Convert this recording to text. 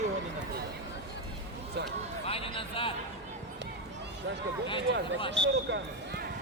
Його не накривай. Сань, Ваня, назад. Сашка, будь уважний, ти що руками?